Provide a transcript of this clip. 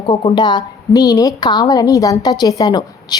అనుకోకుండా నేనే కావాలని ఇదంతా చేశాను.